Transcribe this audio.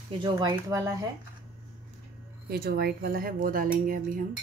ये जो वाइट वाला है वो डालेंगे अभी हम।